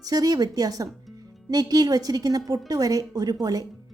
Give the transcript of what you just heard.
ചെറിയ വ്യത്യാസം. നെറ്റിയിൽ വച്ചിരിക്കുന്ന പൊട്ട് വരെ ഒരുപോലെ.